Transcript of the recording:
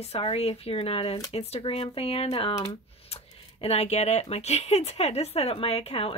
Sorry if you're not an Instagram fan. And I get it. My kids had to set up my account.